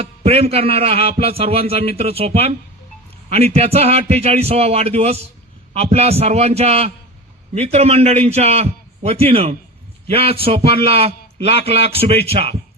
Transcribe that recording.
प्रेम करणारा हा आपला सर्वांचा मित्र सोपान आणि त्याचा हा 48वा वाढदिवस. आपल्या सर्वांच्या मित्रमंडळींच्या वतीनं या सोपानला लाख लाख शुभेच्छा.